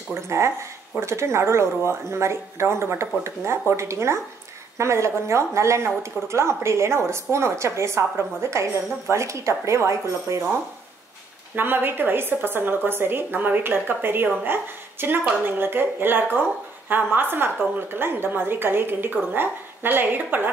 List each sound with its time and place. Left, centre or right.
0.1 s a woman's voice: right
11.5 s a woman's voice: right